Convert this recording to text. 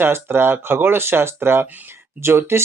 ಶಾಸ್ತ್ರ, ಖಗೋಳಶಾಸ್ತ್ರ, ಜ್ಯೋತಿಷ್.